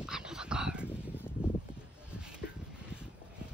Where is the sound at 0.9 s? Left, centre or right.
Centre.